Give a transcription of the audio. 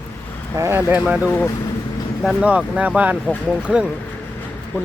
เดินมาดู ด้านนอกหน้าบ้าน6:30